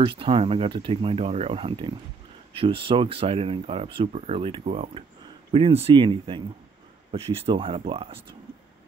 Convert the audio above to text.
First time I got to take my daughter out hunting. She was so excited and got up super early to go out. We didn't see anything, but she still had a blast.